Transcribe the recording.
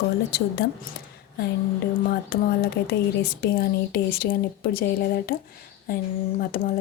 చూద్దాం. అండ్ మా అత్తమ్మ వాళ్ళకైతే ఈ రెసిపీ కానీ టేస్ట్ కానీ ఎప్పుడు చేయలేదట. అండ్ మా అత్తమ్మ వాళ్ళ.